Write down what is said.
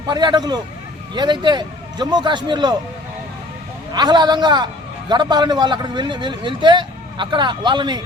పర్యాటకులు ఏదైతే జమ్మూ కాశ్మీర్లో ఆహ్లాదంగా గడపాలని వాళ్ళు అక్కడికి వెళ్తే అక్కడ వాళ్ళని.